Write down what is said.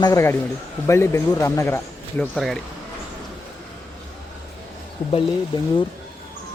ರಾಮನಗರ ಗಾಡಿ ನೋಡಿ, ಹುಬ್ಬಳ್ಳಿ ಬೆಂಗಳೂರು ರಾಮನಗರ ಇಲ್ಲಿ ಹೋಗ್ತಾರೆ ಗಾಡಿ. ಹುಬ್ಬಳ್ಳಿ ಬೆಂಗಳೂರು.